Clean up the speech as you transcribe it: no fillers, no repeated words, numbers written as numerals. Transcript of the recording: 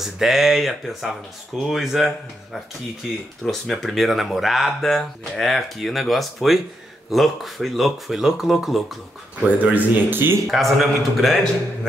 Ideias, pensava nas coisas. Aqui que trouxe minha primeira namorada. É, aqui o negócio foi louco, foi louco, foi louco, louco, louco, louco. Corredorzinho aqui. A casa não é muito grande, né?